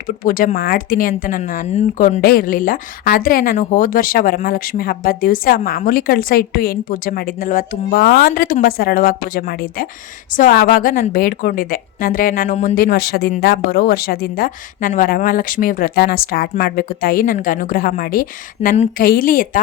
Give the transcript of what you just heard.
ಇಟ್ಬಿಟ್ಟು ಪೂಜೆ ಮಾಡ್ತೀನಿ ಅಂತ ನಾನು ಅಂದ್ಕೊಂಡೇ ಇರಲಿಲ್ಲ. ಆದರೆ ನಾನು ಹೋದ ವರ್ಷ ವರಮಹಾಲಕ್ಷ್ಮಿ ಹಬ್ಬದ ದಿವಸ ಮಾಮೂಲಿ ಕಳಸ ಇಟ್ಟು ಏನು ಪೂಜೆ ಮಾಡಿದ್ನಲ್ವ, ತುಂಬ ಅಂದರೆ ತುಂಬ ಸರಳವಾಗಿ ಪೂಜೆ ಮಾಡಿದ್ದೆ. ಸೊ ಆವಾಗ ನಾನು ಬೇಡ್ಕೊಂಡಿದ್ದೆ, ಅಂದರೆ ನಾನು ಮುಂದಿನ ವರ್ಷದಿಂದ, ಬರೋ ವರ್ಷದಿಂದ ನಾನು ವರಮಹಾಲಕ್ಷ್ಮಿ ವ್ರತನ ಸ್ಟಾರ್ಟ್ ಮಾಡಬೇಕು ತಾಯಿ, ನನಗೆ ಅನುಗ್ರಹ ಮಾಡಿ, ನನ್ನ ಕೈಲಿ.